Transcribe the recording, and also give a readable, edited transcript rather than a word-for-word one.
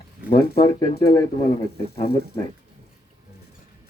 मन फार चंचल आहे, तुम्हाला माहित नाही, थांबत नाही.